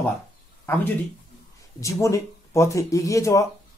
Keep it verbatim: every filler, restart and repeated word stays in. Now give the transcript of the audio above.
আবার আমি যদি জীবনে পথে এগিয়ে যাওয়া।